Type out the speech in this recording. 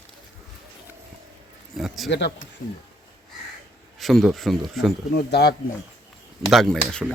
আচ্ছা। এটা খুব সুন্দর। সুন্দর সুন্দর সুন্দর। কোনো দাগ নাই। দাগ নাই আসলে।